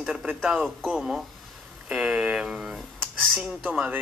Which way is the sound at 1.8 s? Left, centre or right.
Centre.